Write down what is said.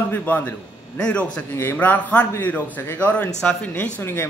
भी बांध लो, नहीं रोक सकेंगे, इमरान खान भी नहीं रोक सकेगा और इंसाफी नहीं सुनेंगे।